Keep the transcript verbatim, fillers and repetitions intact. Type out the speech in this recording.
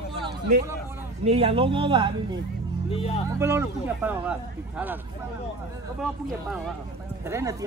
နေနေရလုံးမပါနေနေ နေရဘလော့ပူရပန်းပါဒီခါလာဘလော့ပူရပန်းပါတဲ့နဲ့။